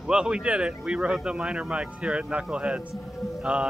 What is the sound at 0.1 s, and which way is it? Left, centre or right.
Speech, centre.